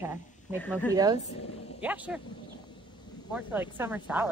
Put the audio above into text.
Okay. Make mojitos? Yeah, sure. More like summer salad.